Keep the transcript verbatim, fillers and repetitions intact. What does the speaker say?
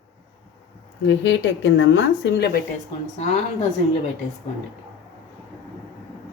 Heat ఎక్కిందమ్మా, సిమ్లో పెట్టేసుకోండి, శాంతం సిమ్లో పెట్టేసుకోండి.